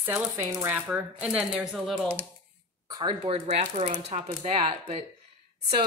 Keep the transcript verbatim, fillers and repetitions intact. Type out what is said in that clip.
Cellophane wrapper, and then there's a little cardboard wrapper on top of that. But so